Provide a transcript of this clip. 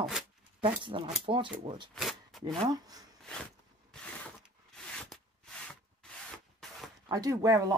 Better than I thought it would, you know. I do wear a lot.